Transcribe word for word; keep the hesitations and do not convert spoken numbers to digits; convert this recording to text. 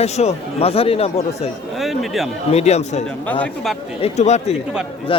একশো মাঝারি না বড় সাইজ? এই medium. Medium size. বাজার একটু বাড়তি। একটু বাড়তি। একটু বাড়তি। যাক।